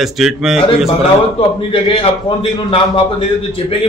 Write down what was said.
State में। अरे बगावत तो अपनी जगह, अब कौन से इन्होंने नाम वापस ले तो चेपेंगे।